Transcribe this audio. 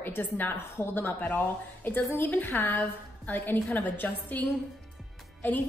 It does not hold them up at all. It doesn't even have like any kind of adjusting, anything.